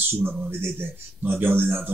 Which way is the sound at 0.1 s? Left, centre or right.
Right.